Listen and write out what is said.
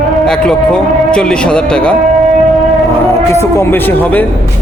1,40,000 টাকা, কিছু কম বেশি হবে।